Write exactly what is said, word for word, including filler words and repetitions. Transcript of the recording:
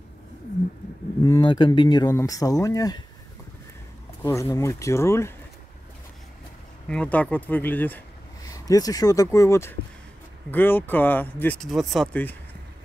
На комбинированном салоне. Кожаный мультируль. Вот так вот выглядит. Есть еще вот такой вот гэ эл ка двести двадцатый.